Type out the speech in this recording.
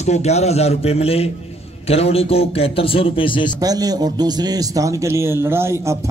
को 11,000 रुपये मिले, किरोड़ी को 7100 रुपये से पहले और दूसरे स्थान के लिए लड़ाई अब।